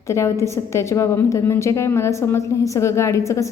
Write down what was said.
तर यावरती सत्याचे बाबा म्हणतात, म्हणजे काय, मला समजलं हे सगळं गाडीचं कसं.